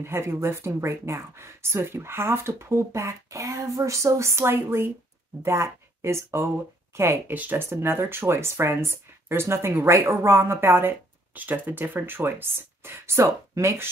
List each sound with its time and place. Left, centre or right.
0.0 s speech: right
7.3 s speech: right
7.7 s speech: right